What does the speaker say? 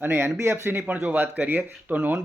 અને એનબીએફસીની પણ જો વાત કરીએ તો નોન